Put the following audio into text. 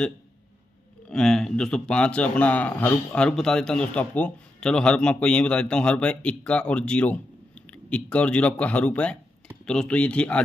दोस्तों 5 अपना हरूफ बता देता हूँ दोस्तों आपको। चलो हरूफ मैं आपको यही बता देता हूँ। हरूफ है इक्का और जीरो, इक्का और जीरो आपका हरूफ है। तो दोस्तों ये थी आज।